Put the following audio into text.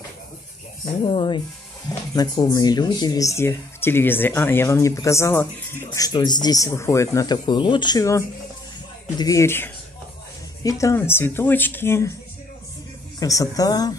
Ой, знакомые люди везде в телевизоре. А, я вам не показала, что здесь выходит на такую лоджию дверь. И там цветочки, красота.